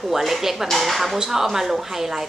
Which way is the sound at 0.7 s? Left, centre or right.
Centre.